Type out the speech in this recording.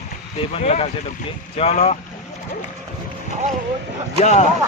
તે પણ લગાવશે ડૂબકી. ચલો.